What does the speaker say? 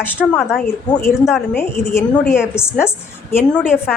கஷ்டமாக தான் இருக்கும். இருந்தாலுமே இது என்னுடைய பிஸ்னஸ், என்னுடைய.